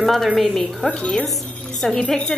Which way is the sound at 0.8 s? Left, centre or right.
Centre.